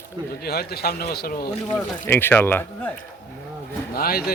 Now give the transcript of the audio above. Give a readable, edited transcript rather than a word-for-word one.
যদি হয়তো সামনে বছর। ইনশাল্লাহ। না, এই যে।